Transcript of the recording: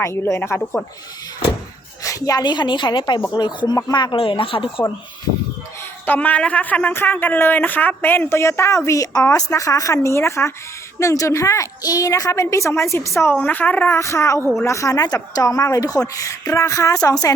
ๆอยู่เลยนะคะ ทุกคน ยาริสคันนี้ใครได้ไปบอกเลยคุ้มมากๆเลยนะคะ ทุกคน ต่อมานะคะคันข้างๆกันเลยนะคะ เป็น Toyota Vios นะคะคันนี้นะคะ 1.5e นะคะ เป็นปี 2012 นะคะ ราคา โอ้โห ราคาน่าจับจองมากเลยทุกคน ราคา